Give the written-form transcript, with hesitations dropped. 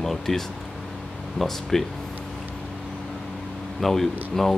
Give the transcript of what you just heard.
Maltese, not spade. Now